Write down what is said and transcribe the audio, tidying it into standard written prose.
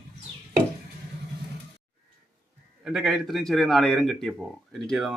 എന്റെ കയ്യിൽ ഇത്രയും ചെറിയ നാളികേരം കിട്ടിയപ്പോൾ എനിക്ക്.